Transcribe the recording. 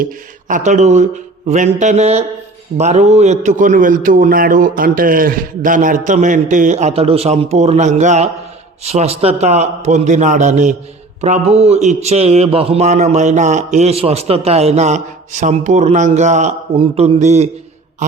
అతడు వెంటనే బరువు ఎత్తుకొని వెళ్తూ ఉన్నాడు అంటే దాని అర్థం ఏంటి? అతడు సంపూర్ణంగా స్వస్థత పొందినాడని. ప్రభువు ఇచ్చే ఏ బహుమానమైనా, ఏ స్వస్థత అయినా సంపూర్ణంగా ఉంటుంది.